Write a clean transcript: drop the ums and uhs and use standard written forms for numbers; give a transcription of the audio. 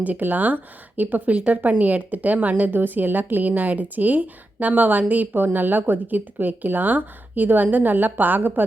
செஞ்சுக்கலாம். இப்போ ஃபில்டர் பண்ணி எடுத்துட்டு மண் தூசி எல்லாம் க்ளீன் ஆகிடுச்சி. நம்ம வந்து இப்போ நல்லா கொதிக்கிறதுக்கு வைக்கலாம். இது வந்து நல்லா.